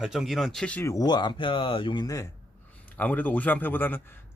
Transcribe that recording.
발전기는 75A용인데 아무래도 50A보다는